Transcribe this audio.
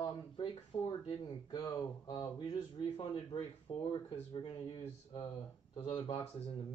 Break 4 didn't go. We just refunded break 4 because we're going to use those other boxes in the